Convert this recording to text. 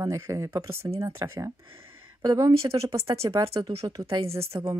Po prostu nie natrafię. Podobało mi się to, że postacie bardzo dużo tutaj ze sobą